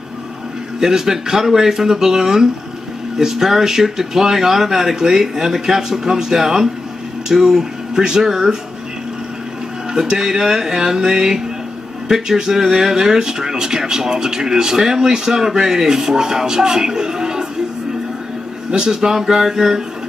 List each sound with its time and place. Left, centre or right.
0.7 s speech: centre
9.9 s speech: centre
18.7 s speech: right
18.9 s speech: centre